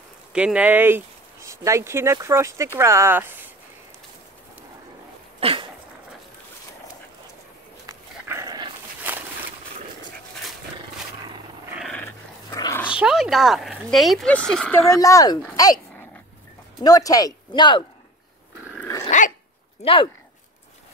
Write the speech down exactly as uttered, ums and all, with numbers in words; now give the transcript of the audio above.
Guinea, snaking across the grass. China, leave your sister alone. Hey, naughty, no. Hey, no.